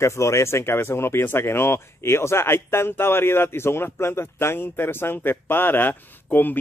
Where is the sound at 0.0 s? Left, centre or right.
Left.